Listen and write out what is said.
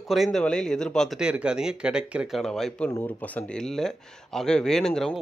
குறைந்த விலையில் எதிர்பார்த்துட்டே இருக்காதீங்க, கிடைக்கிறதுக்கான வாய்ப்பு 100% இல்லை. ஆகவே வேணுங்கிறவங்க.